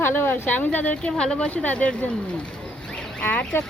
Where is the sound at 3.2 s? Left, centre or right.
Left.